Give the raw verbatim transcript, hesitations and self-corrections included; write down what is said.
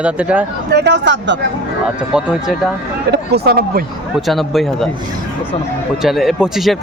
দাঁত এটা? এটাও চার দাঁত। আচ্ছা, কত হয়েছে এটা? এটা পঁচানব্বই। পঁচানব্বই হাজার। পঁচানব্বই। পঁচানব্বই, পঁচিশের।